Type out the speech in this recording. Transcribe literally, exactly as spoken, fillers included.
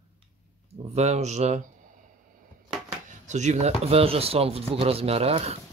Węże. Co dziwne, węże są w dwóch rozmiarach.